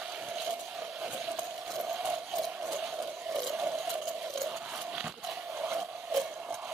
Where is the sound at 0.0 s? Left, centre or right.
Centre.